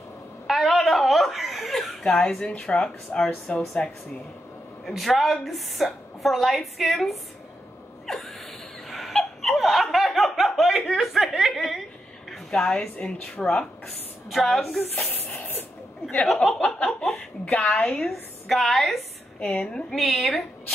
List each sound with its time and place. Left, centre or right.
0.5 s chuckle: centre
2.1 s speech: centre
3.5 s a sound: left
4.8 s a woman's voice: centre
8.1 s a sound: centre
8.8 s laughter: centre
12.4 s speech: centre
15.0 s a sound: left
16.6 s a sound: centre
17.0 s a woman's voice: centre
17.7 s speech: centre
18.1 s a woman's voice: centre